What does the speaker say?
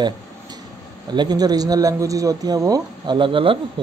है। लेकिन जो रीजनल लैंग्वेजेस होती हैं वो अलग अलग।